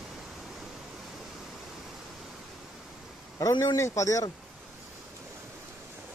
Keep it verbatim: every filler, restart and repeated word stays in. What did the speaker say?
എടാ ഉണ്ണി ഉണ്ണി പതിയാറ്.